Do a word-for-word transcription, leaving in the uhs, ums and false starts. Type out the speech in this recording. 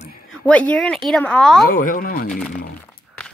What, you're gonna eat them all? No, hell no, I ain't eating them all.